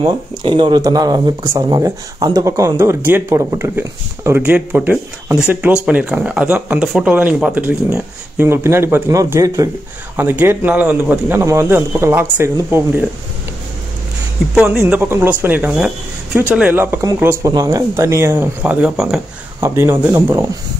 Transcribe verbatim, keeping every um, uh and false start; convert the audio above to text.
இன்னொரு தன்னார்வ அமைப்புக்கு சார்பாக அந்த பக்கம் வந்து ஒரு கேட் போடப்பட்டிருக்கு. ஒரு கேட் போட்டு அந்த சைட் க்ளோஸ் பண்ணியிருக்காங்க. அதான் அந்த ஃபோட்டோ தான் நீங்கள் பார்த்துட்டு இருக்கீங்க. இவங்க பின்னாடி பார்த்தீங்கன்னா ஒரு கேட் இருக்குது. அந்த கேட்னால வந்து பார்த்தீங்கன்னா நம்ம வந்து அந்த பக்கம் லாக் சைடு வந்து போக முடியாது. இப்போ வந்து இந்த பக்கம் க்ளோஸ் பண்ணியிருக்காங்க. ஃப்யூச்சரில் எல்லா பக்கமும் க்ளோஸ் பண்ணுவாங்க, தண்ணியை பாதுகாப்பாங்க அப்படின்னு வந்து நம்புகிறோம்.